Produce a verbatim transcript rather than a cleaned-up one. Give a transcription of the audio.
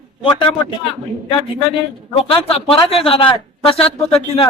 मोठ्या मोठ्या या ठिकाणी लोकांचा पराजय झाला आहे. तशाच पद्धतीनं.